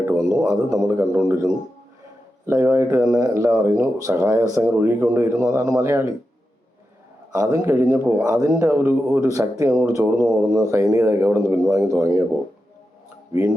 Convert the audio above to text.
വന്നു. അത് നമ്മൾ കണ്ടുകൊണ്ടിരുന്നു. ലൈവായിട്ട് തന്നെ എല്ലാം അറിഞ്ഞു. സഹായഹസ്തങ്ങൾ ഒഴുകിക്കൊണ്ടേയിരുന്നു. അതാണ് മലയാളി. അതും കഴിഞ്ഞപ്പോൾ അതിന്റെ ഒരു ശക്തി അങ്ങോട്ട് ചോർന്ന് ചോർന്ന് സൈനികരൊക്കെ അവിടെ നിന്ന് പിൻവാങ്ങി തുടങ്ങിയപ്പോൾ വീണ്ടും.